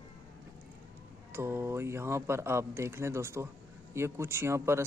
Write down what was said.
तो यहाँ पर आप देख लें दोस्तों, ये कुछ यहाँ पर।